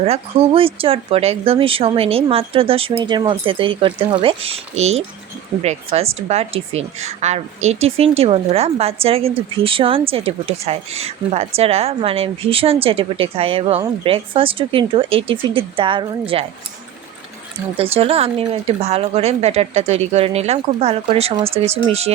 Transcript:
খুবই চটপট, একদমই সময় নেই, মাত্র 10 মিনিটের মধ্যে তৈরি করতে হবে এই ব্রেকফাস্ট বা টিফিন। আর এই টিফিনটি বন্ধুরা বাচ্চারা কিন্তু ভীষণ চেটেপুটে খায়, বাচ্চারা মানে ভীষণ চেটেপুটে খায় এবং ব্রেকফাস্টও কিন্তু এই টিফিনটি দারুণ যায়। তো চলো আমি একটু ভালো করে ব্যাটারটা তৈরি করে নিলাম, খুব ভালো করে সমস্ত কিছু মিশিয়ে।